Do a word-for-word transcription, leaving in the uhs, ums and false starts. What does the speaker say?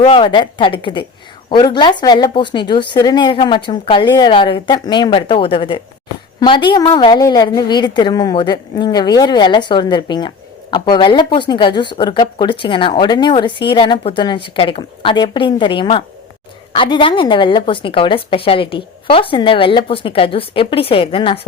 உருவாவதை தடுக்குது. ஒரு கிளாஸ் வெள்ளை பூசணி ஜூஸ் சிறுநீரகம் மற்றும் கல்லீரல் ஆரோக்கியத்தை மேம்படுத்த உதவுது. மதியமா வேலையில இருந்து வீடு திரும்பும் போது நீங்க வியர்வையால சோர்ந்திருப்பீங்க. அப்போ வெள்ளை பூசணிக்காய் ஜூஸ் ஒரு கப் குடிச்சிங்கன்னா உடனே ஒரு சீரான புத்துணர்ச்சி கிடைக்கும். அது எப்படின்னு தெரியுமா? அதுதாங்க இந்த வெள்ளை பூசணிக்காவோட ஸ்பெஷாலிட்டி. ஃபர்ஸ்ட் இந்த வெள்ளை பூசணிக்காய் ஜூஸ் எப்படி செய்யறதுன்னு நான்.